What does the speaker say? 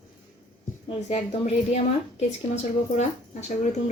ওই যে একদম রেডি আমার কেচকি মাছের পকোড়া। আশা করি তোমরা।